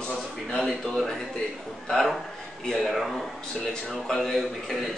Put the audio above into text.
Fase final y toda la gente juntaron y agarraron, seleccionaron cuál gallo me quieren.